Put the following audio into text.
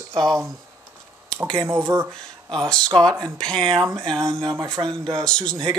Who came over, Scott and Pam, and my friend Susan Higgett.